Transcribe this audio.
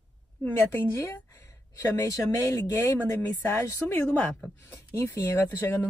Não me atendia. Chamei, chamei, liguei, mandei mensagem, sumiu do mapa. Enfim, agora tô chegando.